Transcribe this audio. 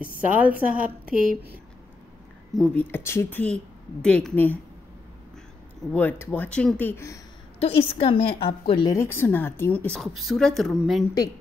साल साहब थे। मूवी अच्छी थी, देखने वर्थ वॉचिंग थी। तो इसका मैं आपको लिरिक्स सुनाती हूँ इस खूबसूरत रोमांटिक।